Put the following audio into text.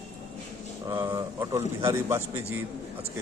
অটল বিহারী বাজপেয়ীজির আজকে।